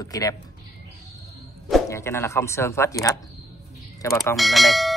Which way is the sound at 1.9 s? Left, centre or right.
Centre.